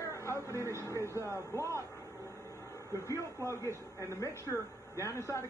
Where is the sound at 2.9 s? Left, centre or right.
Left.